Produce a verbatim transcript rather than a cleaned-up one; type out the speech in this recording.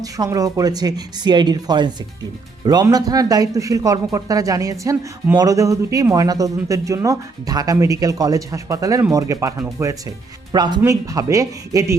সংগ্রহ করেছে সিআইডির ফরেনসিক টিম। রমনা থানার দায়িত্বশীল কর্মকর্তারা জানিয়েছেন, মরদেহ দুটি ময়নাতদন্তের জন্য ঢাকা মেডিকেল কলেজ হাসপাতালের মর্গে পাঠানো হয়েছে। প্রাথমিকভাবে এটি